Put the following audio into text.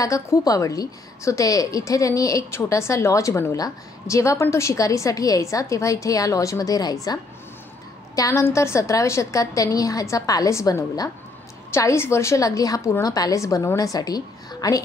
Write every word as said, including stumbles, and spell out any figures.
जागा खूप आवडली. सो ते इथे त्यांनी एक छोटासा लॉज बनवला. जेव्हा पण तो शिकारीसाठी यायचा तेव्हा इथे या लॉजमध्ये राहायचा. त्यानंतर सतराव्या शतकात त्यांनी ह्याचा पॅलेस बनवला. चाळीस वर्ष लागली हा पूर्ण पॅलेस बनवण्यासाठी आणि.